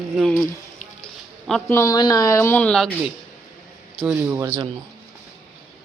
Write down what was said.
8-9 মহিনা এমন লাগবে তৈরি হবার জন্য।